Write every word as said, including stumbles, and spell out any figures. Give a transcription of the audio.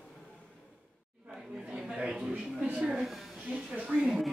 Thank you. Sure. Interesting.